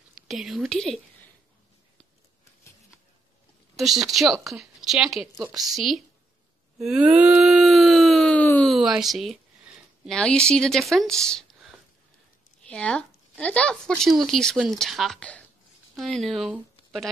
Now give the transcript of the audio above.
Then who did it? There's a joke. Jacket. Look, see? Ooh, I see. Now you see the difference? Yeah. I thought fortune cookies wouldn't talk. I know.